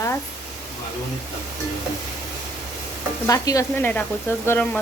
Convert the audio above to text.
मालवणीत टाकतो. बाकी कसले नाही टाकूच, गरम.